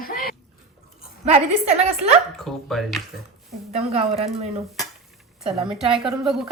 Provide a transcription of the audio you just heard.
भारी दिसतंय ना कसलं? खूप भारी दिसतंय. एकदम गावरान मेनू. चला, मी ट्राय करून बघू.